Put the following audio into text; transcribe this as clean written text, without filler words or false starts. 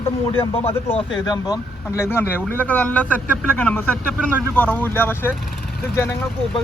മൂടിയാകുമ്പം അത് ക്ലോസ് ചെയ്താകുമ്പം കണ്ടില്ലേ, ഇത് കണ്ടില്ലേ, ഉള്ളിലൊക്കെ നല്ല സെറ്റപ്പിലൊക്കെ ഉണ്ട്. സെറ്റപ്പിനൊന്നും ഒരു കുറവുമില്ല. പക്ഷേ ഇത് ജനങ്ങൾക്ക്.